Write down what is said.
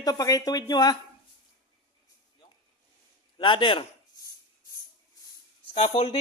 Ito, pakituwid nyo ha. Ladder. Scaffolding.